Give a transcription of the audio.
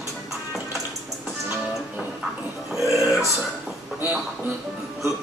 Yes, sir. Hook.